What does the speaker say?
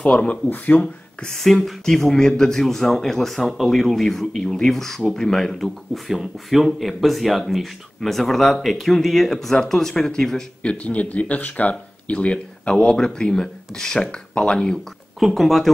Forma o filme que sempre tive o medo da desilusão em relação a ler o livro, e o livro chegou primeiro do que o filme. O filme é baseado nisto. Mas a verdade é que um dia, apesar de todas as expectativas, eu tinha de arriscar e ler a obra-prima de Chuck Palahniuk. Clube Combate é